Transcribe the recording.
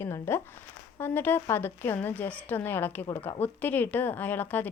എന്നിട്ട് പതുക്കെ ഒന്ന് ജസ്റ്റ് ഒന്ന് ഇളക്കി കൊടുക്കുക. ഒത്തിരി ഇട്ട് ഇളക്കാതിരിക്കുക.